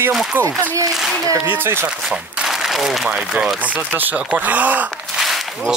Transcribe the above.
Die allemaal koopt. Ik heb hier twee zakken van. Oh my god. Want dat is een korting. Wow.